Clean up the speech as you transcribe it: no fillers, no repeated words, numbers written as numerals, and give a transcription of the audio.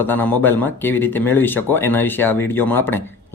પોતાના મોબાઈલમાં કેવી રીતે મેળવી શકો એના વિશે આ વિડીયોમાં આપણે.